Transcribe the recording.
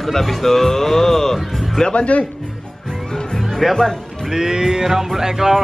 Ikut habis tuh. Beli apaan cuy? Beli apaan? Beli Rambul Eklau.